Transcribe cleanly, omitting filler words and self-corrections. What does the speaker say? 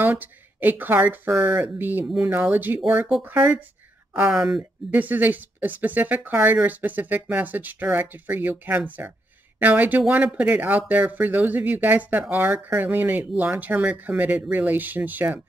Out a card for the Moonology Oracle cards. This is a specific card or a specific message directed for you, Cancer. Now, I do want to put it out there for those of you guys that are currently in a long-term or committed relationship.